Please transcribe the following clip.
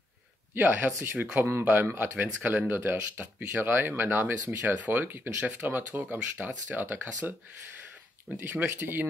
Ja, herzlich willkommen beim Adventskalender der Stadtbücherei. Mein Name ist Michael Volk, ich bin Chefdramaturg am Staatstheater Kassel und ich möchte Ihnen